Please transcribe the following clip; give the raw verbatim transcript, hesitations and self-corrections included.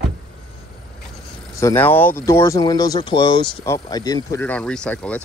So now all the doors and windows are closed. Oh, I didn't put it on recycle. Let's